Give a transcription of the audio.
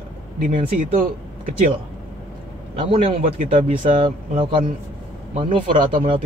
dimensi itu kecil. Namun yang membuat kita bisa melakukan manuver atau melewati